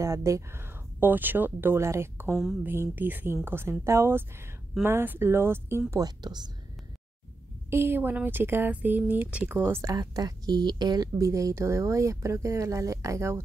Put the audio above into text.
De $8.25 más los impuestos. Y bueno, mis chicas y mis chicos, hasta aquí el videito de hoy. Espero que de verdad les haya gustado.